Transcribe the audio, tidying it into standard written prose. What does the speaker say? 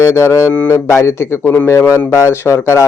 ধরেন বাইরে থেকে কোনো মেহমান বা সরকার।